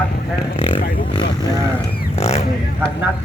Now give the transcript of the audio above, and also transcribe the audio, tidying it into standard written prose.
นะ นี่ท่านนัด